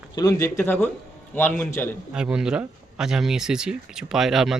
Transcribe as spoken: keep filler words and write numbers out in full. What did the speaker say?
চলুন দেখতে থাকুন one moon channel. High বন্ধুরা, আজ আমি এসেছি কিছু পায়রা আপনাদের।